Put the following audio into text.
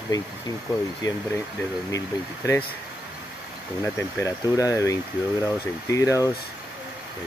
25 de diciembre de 2023, con una temperatura de 22 grados centígrados.